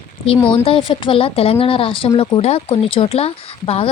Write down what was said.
ఈ మొంథా ఎఫెక్ట్ వల్ల తెలంగాణ రాష్ట్రంలో కూడా కొన్ని చోట్ల బాగా.